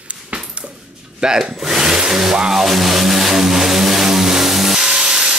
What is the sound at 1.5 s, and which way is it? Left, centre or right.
Vehicle, centre.